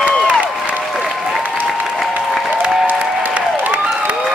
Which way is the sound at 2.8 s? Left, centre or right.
Right.